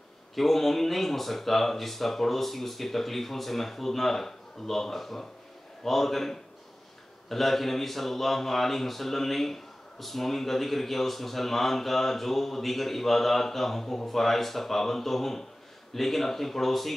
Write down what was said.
कि वो मोमिन नहीं हो सकता जिसका पड़ोसी उसकी तकलीफ़ों से महफूज ना रहे। अल्लाहु अकबर। गौर करें, अल्लाह के नबी सल्लल्लाहु अलैहि वसल्लम ने उस मोमिन का जिक्र किया, उस मुसलमान का जो दीगर इबादत का, हुकूक़ फ़राइज़ का पाबंद तो हूँ, लेकिन अपने पड़ोसी।